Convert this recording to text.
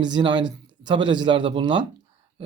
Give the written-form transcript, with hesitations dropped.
Yine aynı tabelacılarda bulunan.